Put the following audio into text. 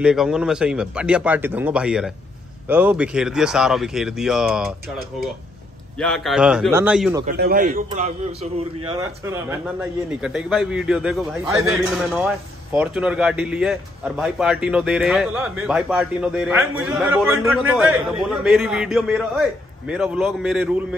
लेकर आऊंगा ना मैं सही में, बढ़िया पार्टी दूंगा भाई। यार ओ बिखेर दिया, सारा बिखेर दिया। कड़क होगा या काट। हाँ, ना ना you know कटे भाई, ना ना ना ये नहीं कटेगी भाई। वीडियो देखो भाई, सहूर इनमें ना है, फॉर्च्यूनर गाड़ी ली है और भाई पार्टी नो दे रहे हैं, भाई पार्टी नो दे रहे हैं। मैं बोला तो मैं बोला मेरी वीडियो, मेरा व्लॉग, मेरे रूल।